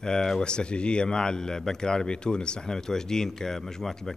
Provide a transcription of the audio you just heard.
واستراتيجية مع البنك العربي تونس. نحن متواجدين كمجموعة البنك.